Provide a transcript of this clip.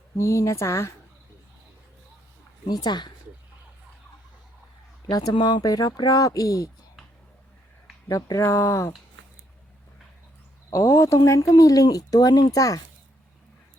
นี่นะจ๊ะ นี่จ้ะ เราจะมองไปรอบๆอีก รอบๆ โอ้ ตรงนั้นก็มีลิงอีกตัวหนึ่งจ้ะ